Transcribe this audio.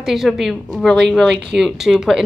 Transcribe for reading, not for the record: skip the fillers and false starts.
These would be really, really cute to put in